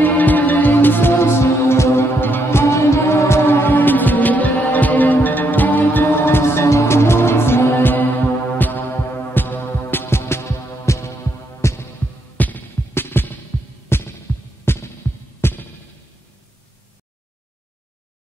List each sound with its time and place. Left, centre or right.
0.0 s music: left
2.6 s music: left
9.3 s hum: left
11.6 s throbbing: left
12.4 s music: left
13.9 s music: left